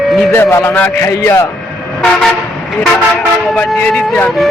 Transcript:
নিজে বালা না খাইয়া দিয়ে দিছি আমি।